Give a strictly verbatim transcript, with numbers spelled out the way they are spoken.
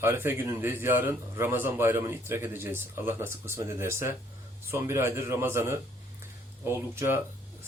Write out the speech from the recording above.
Arefe günündeyiz. Yarın Ramazan bayramını idrak edeceğiz. Allah nasip kısmet ederse. Son bir aydır Ramazan'ı oldukça